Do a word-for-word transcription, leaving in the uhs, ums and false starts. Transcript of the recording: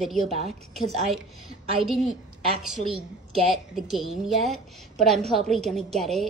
Video back because I I didn't actually get the game yet, but I'm probably gonna get it.